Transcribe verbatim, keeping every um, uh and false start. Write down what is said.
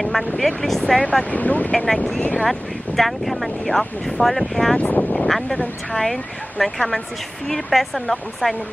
Wenn man wirklich selber genug Energie hat, dann kann man die auch mit vollem Herzen mit anderen teilen und dann kann man sich viel besser noch um seine